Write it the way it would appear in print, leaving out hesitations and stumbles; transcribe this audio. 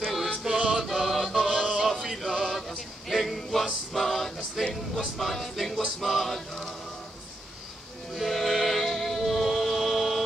Espadas afiladas, lenguas malas, lenguas malas, lenguas malas. Lenguas.